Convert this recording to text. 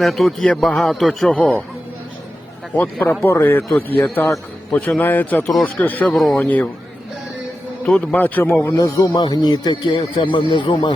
Тут є багато чого. От прапори тут є, так. Починається трошки з шевронів. Тут бачимо внизу магнітики. Це ми внизу.